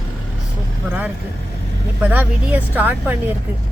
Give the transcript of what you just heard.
சூப்பராக இருக்குது. இப்போதான் விடிய ஸ்டார்ட் பண்ணியிருக்கு.